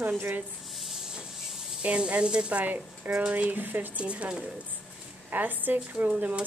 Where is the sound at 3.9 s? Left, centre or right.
Right.